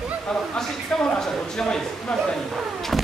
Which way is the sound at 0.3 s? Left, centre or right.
Centre.